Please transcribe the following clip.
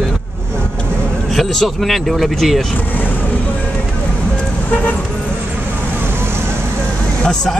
خلي الصوت من عندي ولا بيجيش. هسه.